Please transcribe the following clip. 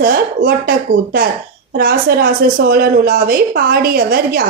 ஒட்டக்கூத்தர். ராசராச சோழன் உலாவை பாடியவர் யார்?